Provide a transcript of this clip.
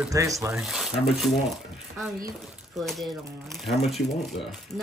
It tastes like. How much you want? You put it on. How much you want, though?